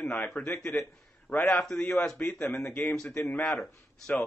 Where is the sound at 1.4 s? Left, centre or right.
Centre.